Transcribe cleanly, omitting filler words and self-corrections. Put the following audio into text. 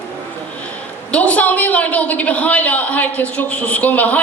90'lı yıllarda olduğu gibi hala herkes çok suskun ve hala